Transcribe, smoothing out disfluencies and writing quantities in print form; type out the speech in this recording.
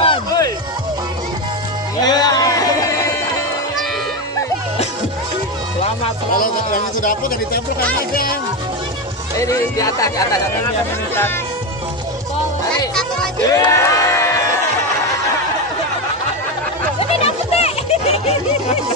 Selamat, selamat. Kalau yang itu dapat, yang ditemplok yang megang. Ini di atas, di atas, di atas. Satu lagi. Ini dapet deh.